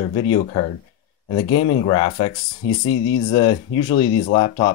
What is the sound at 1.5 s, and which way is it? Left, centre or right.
Speech, left.